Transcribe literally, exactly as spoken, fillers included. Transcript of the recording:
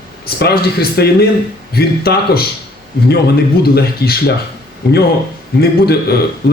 Справжній християнин, він також, в нього не буде легкий шлях. У нього не буде е,